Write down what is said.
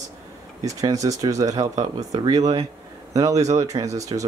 These transistors that help out with the relay. Then all these other transistors